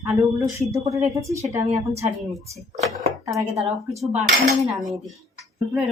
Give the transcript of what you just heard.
আলুগুলো সিদ্ধ করে রেখেছি, সেটা আমি এখন ছাড়িয়ে নিচ্ছি। তার আগে দাঁড়াও, কিছু বাসন আমি নামিয়ে দিই।